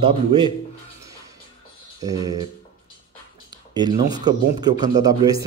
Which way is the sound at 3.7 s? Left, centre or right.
Centre.